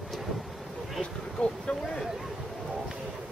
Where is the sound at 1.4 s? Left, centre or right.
Left.